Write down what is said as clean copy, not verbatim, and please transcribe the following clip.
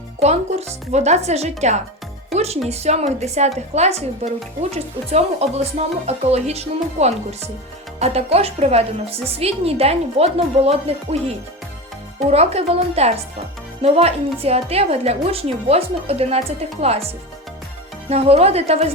Конкурс "Вода це життя". Учні 7-10 класів беруть участь у цьому обласному екологічному конкурсі, а також проведено Всесвітній день водно-болотних угідь. Уроки волонтерства. Нова ініціатива для учнів 8-11 класів. Нагороди та